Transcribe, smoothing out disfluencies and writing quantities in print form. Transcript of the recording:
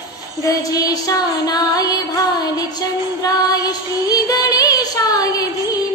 गजेशानाय भालचन्द्राय श्रीगणेशाय धीमहि।